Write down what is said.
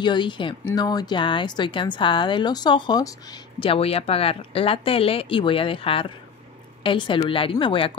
Yo dije, no, ya estoy cansada de los ojos, ya voy a apagar la tele y voy a dejar el celular y me voy a